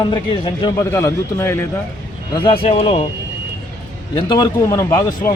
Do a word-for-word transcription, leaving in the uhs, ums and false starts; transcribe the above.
అందరికీ సంక్షేమ పథకాలు అందుతున్నాయా లేదా, ప్రజాసేవలో ఎంతవరకు మనం భాగస్వామ్యం.